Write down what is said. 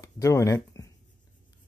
Doing it.